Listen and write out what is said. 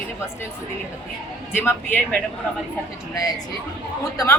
Bus stand સુધીની હતી, જેમાં પીઆઈ મેડમ પણ અમારી સાથે જોડાયા છે. હું તમામ